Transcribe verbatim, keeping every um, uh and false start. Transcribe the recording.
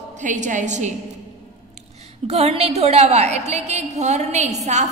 થઈ જાય છે. ઘરને ધોડાવવા એટલે કે ઘરને સાફ.